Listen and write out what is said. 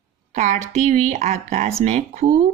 काटती हुई आकाश में खूब।